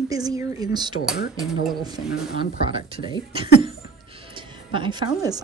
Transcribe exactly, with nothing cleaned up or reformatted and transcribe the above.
Busier in store and a little thinner on product today. But I found this